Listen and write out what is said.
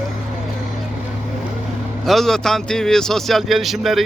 Özvatan TV sosyal gelişimleri.